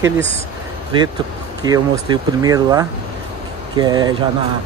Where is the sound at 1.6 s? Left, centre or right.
Centre.